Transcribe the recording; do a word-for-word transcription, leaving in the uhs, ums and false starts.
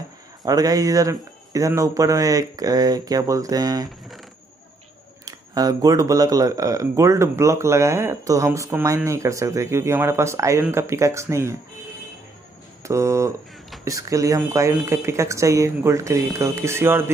और गाइस इधर इधर ना ऊपर में एक ए, क्या बोलते हैं गोल्ड ब्लॉक लग, गोल्ड ब्लॉक लगा है, तो हम उसको माइन नहीं कर सकते क्योंकि हमारे पास आयरन का पिकैक्स नहीं है। तो इसके लिए हमको आयरन का पिकैक्स चाहिए गोल्ड के लिए, तो किसी और दिन।